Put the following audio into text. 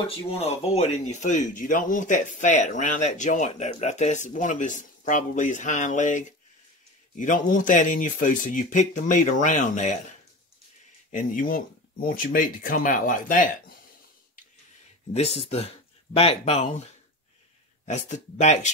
What you want to avoid in your food. You don't want that fat around that joint. That's one of his, probably his hind leg. You don't want that in your food, so you pick the meat around that, and you want your meat to come out like that. This is the backbone. That's the back.